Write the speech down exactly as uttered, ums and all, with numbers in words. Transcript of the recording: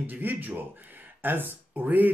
Individual as